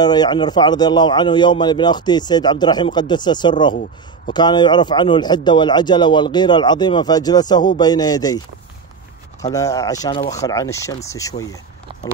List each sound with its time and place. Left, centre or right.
0.0 s a man's voice: centre
9.4 s a man's voice: centre
10.4 s a man's voice: centre